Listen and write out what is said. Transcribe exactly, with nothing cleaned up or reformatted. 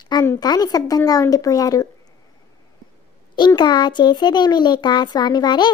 అంతా నిశ్శబ్దంగా ఉండిపోయారు. ఇంకా చేసేదేమీ లేక స్వామివారే.